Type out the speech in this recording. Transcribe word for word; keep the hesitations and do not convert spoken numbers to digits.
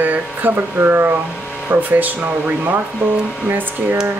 CoverGirl Professional Remarkable Mascara.